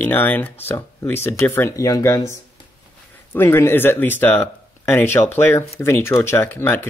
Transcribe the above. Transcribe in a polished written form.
9, so at least a different Young Guns. Lindgren is at least a NHL player. Vinny Trocheck, Matt